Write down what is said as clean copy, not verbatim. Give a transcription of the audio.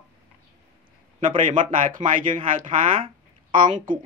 នៅប្រិយមិត្ត ដែលខ្មែរយើងហៅថាអង្គុ។